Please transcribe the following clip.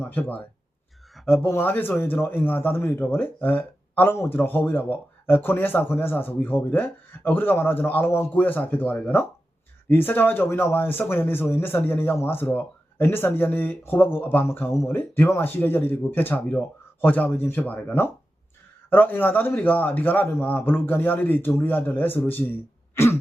မှာဖြစ်ပါတယ်။ပုံမှန်အားဖြင့်ဆိုရင်ကျွန်တော်အင်္ဂါသားသမီးတွေအတွက်ပေါ့လေအားလုံးကိုကျွန်တော်ဟောပေးတာပေါ့။9ရက်စာ9ရက်စာဆိုပြီးဟောပေးတယ်။အခုတကမှာတော့ကျွန်တော်အားလုံးပေါင်း9ရက်စာဖြစ်သွားတယ်ဗျာနော်။ဒီ16ရက်ကျော်ပြီးနောက်ပိုင်း18ရက်နေ့ဆိုရင်နှစ်စံရက်နေ့ရောက်မှာဆိုတော့နှစ်စံရက်နေ့ဟိုဘက်ကိုအပါမခံဘူးပေါ့လေ။ဒီဘက်မှာရှိတဲ့ရက်လေးတွေကိုဖျက်ချပြီးတော့ဟောကြားပေးခြင်းဖြစ်ပါတယ်ဗျာနော်။အဲ့တော့အင်္ဂါသားသမီးတွေကဒီကာလအတွင်းမှာဘယ်လိုကံတရားလေးတွေကြုံတွေ့ရတယ်လဲဆိုလို့ရှိရင်